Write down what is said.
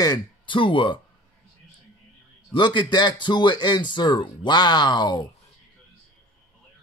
Tua. Look at that Tua insert. Wow.